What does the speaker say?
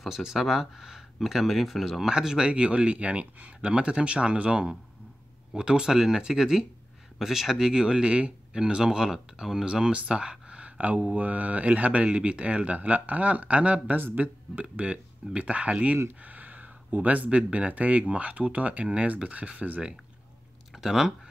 فاصل 7 مكملين في النظام. ما حدش بقى يجي يقول لي يعني لما انت تمشي على النظام وتوصل للنتيجة دي، مفيش حد يجي يقول لي إيه النظام غلط أو النظام مش صح أو إيه الهبل اللي بيتقال ده. لا، أنا بثبت بتحاليل وبثبت بنتائج محطوطة الناس بتخف إزاي. تمام.